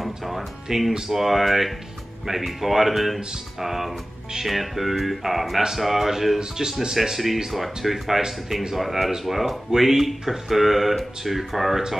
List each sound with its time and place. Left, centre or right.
0.0 s music: centre
0.9 s speech: centre
6.4 s speech: right
6.9 s speech: centre